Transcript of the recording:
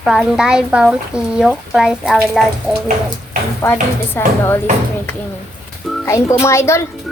From thy bounty, O Christ our Lord. Amen. In Father, the Son, the Holy Spirit. Amen. Kain po, mga idol.